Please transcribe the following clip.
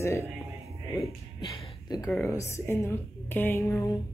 With the girls in the game room.